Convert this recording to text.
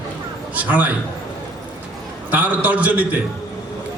সাড়াই, তার তর্জনীতে।